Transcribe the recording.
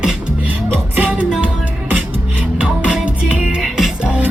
못하는 널 너와 내 dear.